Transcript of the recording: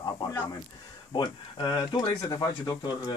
Apartament. Bun. Tu vrei să te faci doctor.